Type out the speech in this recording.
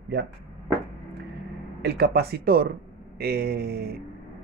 ¿Ya? El capacitor